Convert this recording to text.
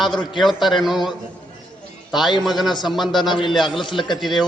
ಆದರೂ ಕೇಳ್ತಾರೇನು? ತಾಯಿ ಮಗನ ಸಂಬಂಧ ನಾವು ಇಲ್ಲಿ ಅಗಲಿಸ್ಲಿಕ್ಕತ್ತಿದೆವು.